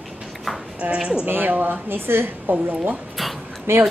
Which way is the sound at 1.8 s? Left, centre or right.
Right.